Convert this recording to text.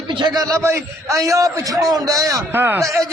پچھے کر لے بھائی، اسیں اوہ پچھوں آؤن ڈئے آں۔ ہاں۔ تے ایہہ۔